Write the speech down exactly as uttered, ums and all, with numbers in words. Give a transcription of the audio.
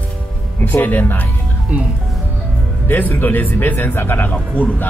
Ngihlele naye la. Mm. Lezi zinto lezi bezenzakala kakhulu la.